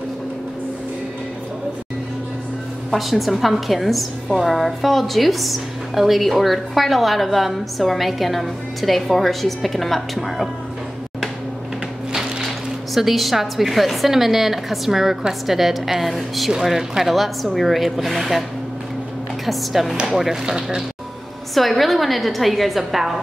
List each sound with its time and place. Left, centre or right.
2.9 s a woman's voice: centre
12.1 s a sound: centre
12.4 s a woman's voice: centre
19.4 s a woman's voice: centre
21.5 s a woman's voice: centre